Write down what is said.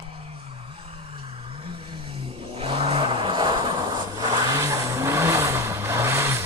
(no speech)